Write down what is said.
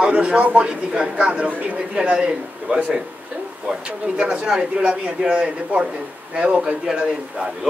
Abro yo política, escándalo, pim, me tira la de él. ¿Te parece? Sí. Bueno. Internacional, le tiro la mía, tira la de él. Deporte, la de Boca, le tira la de él. Dale.